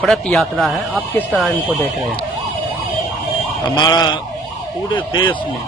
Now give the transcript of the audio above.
नफरत यात्रा है, आप किस तरह इनको देख रहे हैं? हमारा पूरे देश में।